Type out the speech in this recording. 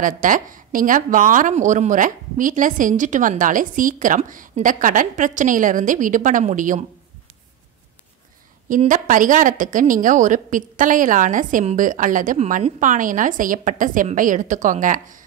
நீங்கள் வாரம் ஒரு முறை வீட்டில் செஞ்சுட்டு வந்தாலே சீக்கிரம் இந்த கடன் பிரச்சனையிலிருந்து விடுபட முடியும். இந்த பரிகாரத்துக்கு நீங்கள் ஒரு பித்தளையிலான செம்பு அல்லது மண் பானையினால் செய்யப்பட்ட செம்பை எடுத்துக்கோங்க.